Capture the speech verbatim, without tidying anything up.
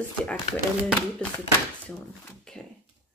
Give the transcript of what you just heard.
Ist die aktuelle Liebessituation. Okay.